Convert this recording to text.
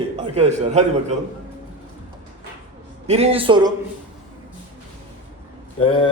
Arkadaşlar hadi bakalım. Birinci soru.